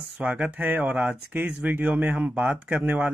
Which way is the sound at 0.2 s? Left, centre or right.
Right.